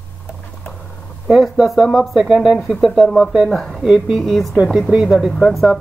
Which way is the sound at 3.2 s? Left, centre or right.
Centre.